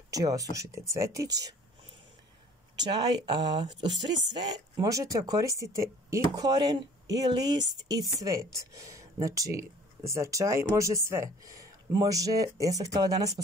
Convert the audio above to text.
Znači osušite cvetić, čaj, a u stvari sve možete koristite i koren, i list, i cvet. Znači, za čaj može sve. Može, ja sam htela danas.